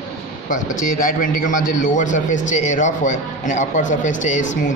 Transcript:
બસ, પછી રાઇટ વેન્ટ્રિકલમાં જે lower surface છે એ રફ હોય અને અપર સરફેસ છે એ સ્મૂથ.